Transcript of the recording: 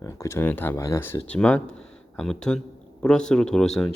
그 전에는 다 마이너스였지만 아무튼 플러스로 돌아서는.